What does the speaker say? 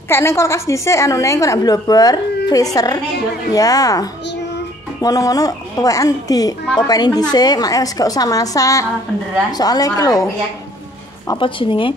Kayak neng kulkas dhisik anune engko nek blobor freezer. Ya. Ngono-ngono tuwekan diopeni dhisik, make wis gak usah masak. Beneran. Soalnya iki lho. Apa jenenge?